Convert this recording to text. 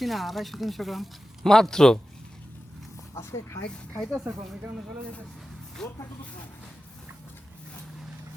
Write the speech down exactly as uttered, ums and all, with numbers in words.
না, আড়াইশো তিনশো গ্রাম। মাত্র? আজকে খাই খাইতেছে কম, এই কারণে চলে যেতেছে।